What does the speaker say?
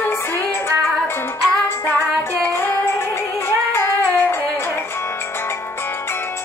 Sweet life and act like it. Yeah.